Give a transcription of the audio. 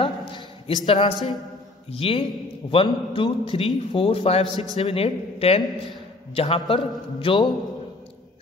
इस तरह से ये 1 2 3 4 5 6 7 8 10, जहाँ पर जो।